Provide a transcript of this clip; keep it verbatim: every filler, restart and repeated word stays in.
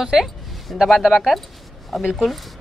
से दबा दबा कर और बिल्कुल।